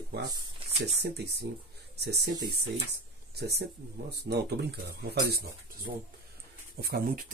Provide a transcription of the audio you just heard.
4, 65, 66, 60. Nossa, não, tô brincando. Não faz isso não. Vocês vão ficar muito tempo.